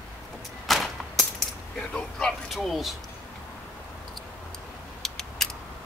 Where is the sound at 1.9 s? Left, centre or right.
Centre.